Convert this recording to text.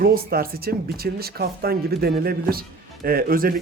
Brawl Stars için biçilmiş kaftan gibi denilebilir. Özellikle